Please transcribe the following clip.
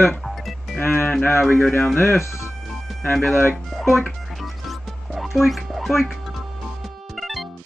And now we go down this and be like, boink, boink, boink.